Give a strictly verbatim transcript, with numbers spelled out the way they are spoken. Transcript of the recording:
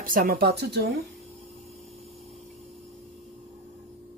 I'm about to do.